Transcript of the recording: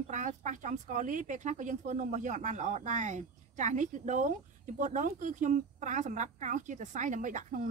ប្រើប៉ះចំស្ករលាយពេលខ្លះក៏យើងធ្វើនំរបស់យើងអត់បានល្អដែរ។ ចាស់នេះគឺដូងចំពោះដូងគឺខ្ញុំប្រើសម្រាប់កោសជាតិសរសៃដើម្បីដាក់ក្នុង